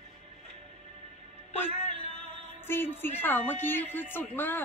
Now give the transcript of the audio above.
อุ๊ย ซีนสีขาวเมื่อกี้คือสุดมาก